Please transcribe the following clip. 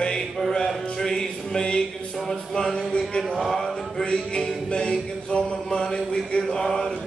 Paper out of trees, making so much money we could hardly breathe. Making so much money we could hardly.